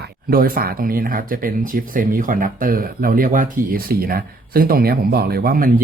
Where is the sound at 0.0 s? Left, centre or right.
Right.